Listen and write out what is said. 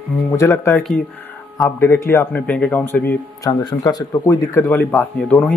मुझे लगता है कि आप डायरेक्टली अपने बैंक अकाउंट से भी ट्रांजैक्शन कर सकते हो, कोई दिक्कत वाली बात नहीं है, दोनों ही।